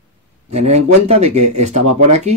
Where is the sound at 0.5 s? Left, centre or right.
Centre.